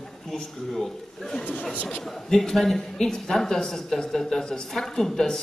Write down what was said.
Durchgehört. Nee, ich meine, insgesamt das Faktum, dass